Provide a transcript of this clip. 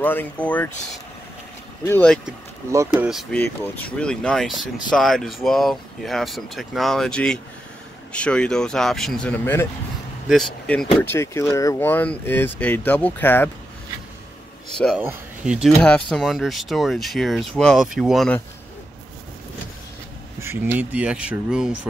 Running boards. Really like the look of this vehicle. It's really nice inside as well. You have some technology. Show you those options in a minute. This in particular one is a double cab. So you do have some under storage here as well if you need the extra room for.